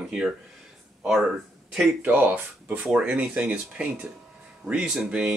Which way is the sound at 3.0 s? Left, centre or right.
Centre.